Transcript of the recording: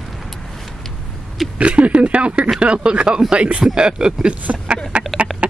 Now we're gonna look up Mike's nose.